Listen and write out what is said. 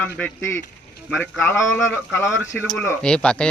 పెట్టి మరి కల్వరి సిలువలో. ఏ పక్క.